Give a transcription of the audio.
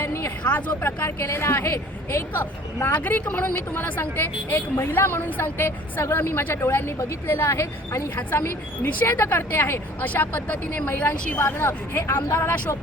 यांनी हा जो प्रकार केलेला आहे, एक नागरिक म्हणून मी तुम्हाला सांगते, एक महिला म्हणून सांगते, सगळं मी माझ्या डोळ्यांनी बघितलेलं आहे आणि ह्याचा मी निषेध करते आहे. अशा पद्धतीने महिलांशी वागणं हे आमदाराला शोभतं.